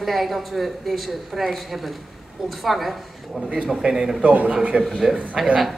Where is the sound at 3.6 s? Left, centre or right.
Right.